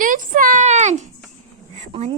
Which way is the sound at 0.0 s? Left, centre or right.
Right.